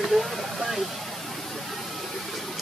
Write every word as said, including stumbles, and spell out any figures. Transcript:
Bye.